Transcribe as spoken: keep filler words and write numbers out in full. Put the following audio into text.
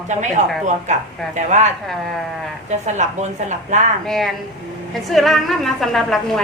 จะไม่ออกตัวกลับ ค่ะ แต่ว่า ค่ะ จะสลับบนสลับล่าง แมนให้ซื้อล่างน้ำนะสำหรับหลักหน่วย